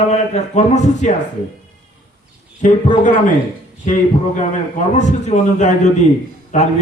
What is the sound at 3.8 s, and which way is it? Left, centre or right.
A man's voice, left.